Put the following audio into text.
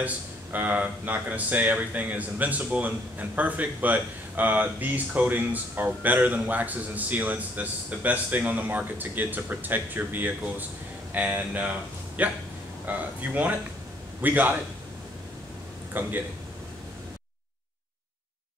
Not going to say everything is invincible and perfect, but these coatings are better than waxes and sealants. That's the best thing on the market to get to protect your vehicles. And if you want it, we got it. Come get it.